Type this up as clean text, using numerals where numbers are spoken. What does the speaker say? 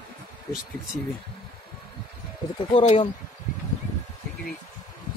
В перспективе. Это какой район?